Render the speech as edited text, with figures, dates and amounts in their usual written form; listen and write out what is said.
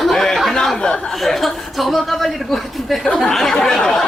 예, 그냥 뭐. 예. 저만 까발리는 것 같은데요. 아니 그래도.